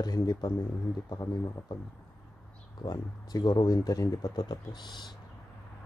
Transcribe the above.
Hindi pa kami makapag kuan. Siguro winter hindi pa to tapos.